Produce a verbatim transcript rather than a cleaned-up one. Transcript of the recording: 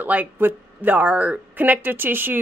Like with our connective tissue.